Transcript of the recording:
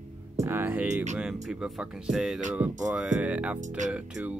I hate when people fucking say they're a boy after 2.